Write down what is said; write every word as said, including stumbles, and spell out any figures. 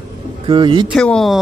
그 이태원.